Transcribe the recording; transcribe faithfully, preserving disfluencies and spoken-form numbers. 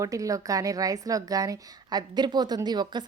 రోటీల్లో కానీ రైస్లో కానీ అద్దరిపోతుంది. ఒక్క.